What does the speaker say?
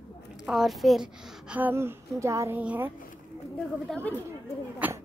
और फिर हम जा रहे हैं।